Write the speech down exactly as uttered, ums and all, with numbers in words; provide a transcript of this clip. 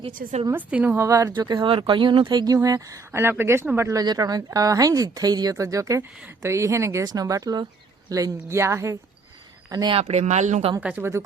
છે સલ મસ્તીનું હવાર, જો કે હવાર કયું થઈ ગયું હે અને આપણે ગેસનો બાટલો જટાણો હાંજી જ થઈ રહ્યો હતો જો કે, તો એ હે ને ગેસનો બાટલો લઈને ગયા હે અને આપણે માલનું કામકાજ બધું.